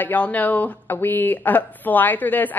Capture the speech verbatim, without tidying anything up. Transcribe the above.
Y'all know we uh, fly through this.